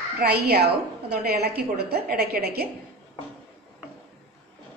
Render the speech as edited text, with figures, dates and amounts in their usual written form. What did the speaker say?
Dry ആവും. അതുകൊണ്ട് ഇളക്കി കൊടുത്ത് ഇടയ്ക്കിടയ്ക്ക്.